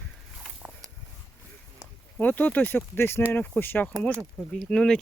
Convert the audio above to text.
Отут ось десь, мабуть, в кущах, а може, побіг. Ну не.